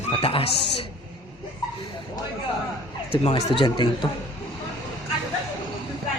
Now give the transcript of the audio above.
Pataas. Ito yung mga estudyante ito.